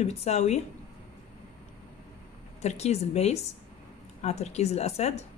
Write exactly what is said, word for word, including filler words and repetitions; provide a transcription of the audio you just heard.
بتساوي تركيز ال base على تركيز ال acid.